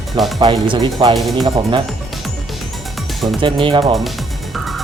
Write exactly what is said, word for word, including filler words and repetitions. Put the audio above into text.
หลอดไฟหรือสวิตช์ไฟตัวนี้ครับผมนะ ส่วนเส้นนี้ครับผม